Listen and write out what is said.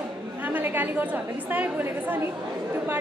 आमाले गाली गर्छ भनेर बिस्तारै बोलेको छ नि, त्यो पार्ट।